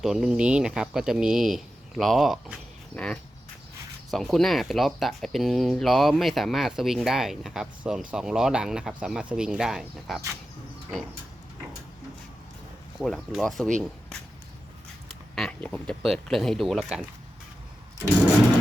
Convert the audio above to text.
ตัวรุ่นนี้นะครับก็จะมีล้อ นะ สองคู่หน้าเป็นล้อไม่สามารถสวิงได้นะครับ ส่วน2ล้อหลังนะครับ สามารถสวิงได้นะครับ นี่ คู่หลังเป็นล้อสวิง อ่ะเดี๋ยวผมจะเปิดเครื่องให้ดูแล้วกัน